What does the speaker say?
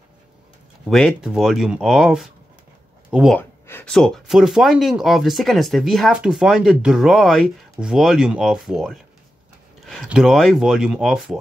Wet volume of wall. So for finding of the second step, we have to find the dry volume of wall. Dry volume of wall.